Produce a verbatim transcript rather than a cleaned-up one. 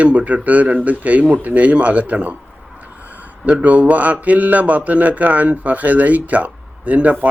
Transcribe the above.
വിട്ടിട്ട് രണ്ട് കൈമുട്ടിനെയും അകറ്റണം. എന്നിട്ട് വഅഖില്ല ബത്നക അൻ ഫഖിദൈക, നിന്റെ.